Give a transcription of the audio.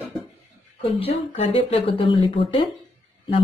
கொஞ்சம் கருவேப்பிலை கொத்தமல்லி போட்டு.